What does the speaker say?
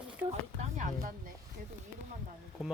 발이 땅에 안 닿네. 계속 위로만 다니고.